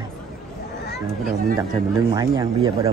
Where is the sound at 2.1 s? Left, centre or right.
Centre.